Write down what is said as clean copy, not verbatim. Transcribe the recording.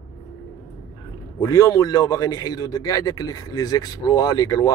واليوم ولاو باغيين يحيدوا كاع داك les exploits، les gloires.